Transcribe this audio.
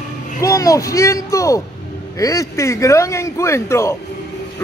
¿Cómo siento este gran encuentro?